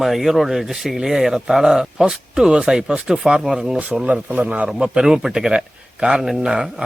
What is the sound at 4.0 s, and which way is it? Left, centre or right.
Speech, right.